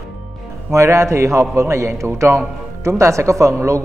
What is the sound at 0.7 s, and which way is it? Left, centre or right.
A man's voice, right.